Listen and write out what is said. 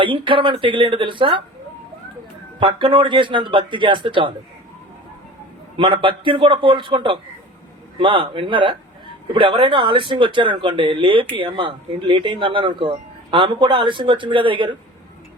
భయంకరమైన తెగులేంటో తెలుసా? పక్కనోడు చేసినంత భక్తి చేస్తే చాలు. మన భక్తిని కూడా పోల్చుకుంటాం. మా వింటున్నారా? ఇప్పుడు ఎవరైనా ఆలస్యంగా వచ్చారనుకోండి, లేపి అమ్మా ఏంటి లేట్ అయింది అన్నాను అనుకో, ఆమె కూడా ఆలస్యంగా వచ్చింది కదా అయ్యగారు.